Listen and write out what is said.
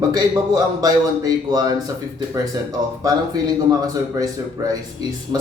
Magkaiba po ang buy one take one sa 50% off. Parang feeling ko, mga ka-surprise surprise, is mas